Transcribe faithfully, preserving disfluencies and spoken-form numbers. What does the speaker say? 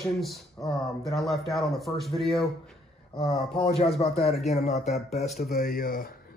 Um, that I left out on the first video. Uh, apologize about that. Again, I'm not that best of a uh,